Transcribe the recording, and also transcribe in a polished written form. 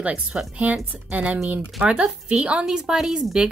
Like sweatpants, and I mean, are the feet on these bodies big?